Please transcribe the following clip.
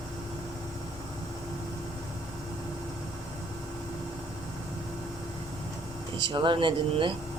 Eşyalar nedeniyle.